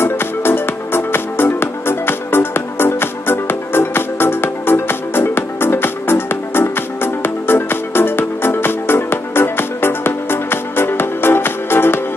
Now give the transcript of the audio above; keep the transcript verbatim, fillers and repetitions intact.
(no speech)